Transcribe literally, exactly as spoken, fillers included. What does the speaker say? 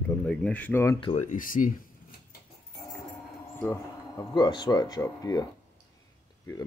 Turn the ignition on to let you see. So I've got a switch up here to put the